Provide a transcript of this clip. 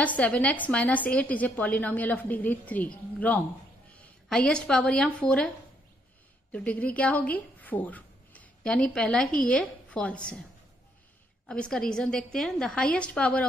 7x minus 8 is a polynomial of degree 3, wrong. Highest power यहाँ 4 है तो degree क्या होगी? 4, यानी पहला ही ये फॉल्स है। अब इसका रीजन देखते हैं। The highest power.